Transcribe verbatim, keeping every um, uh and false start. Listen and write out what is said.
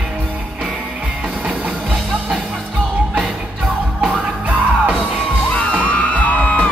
Wake up late for school, man, you don't wanna go.